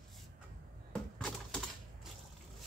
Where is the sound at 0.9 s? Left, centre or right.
Centre.